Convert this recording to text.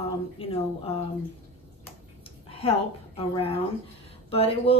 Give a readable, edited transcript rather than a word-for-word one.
you know, help around, but it will.